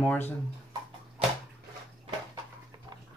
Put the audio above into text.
Morrison.